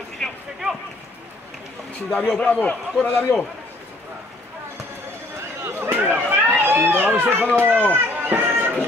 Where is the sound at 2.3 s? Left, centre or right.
Left.